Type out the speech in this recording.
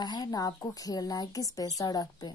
है ना आपको खेलना है। किस पे? सड़क पे।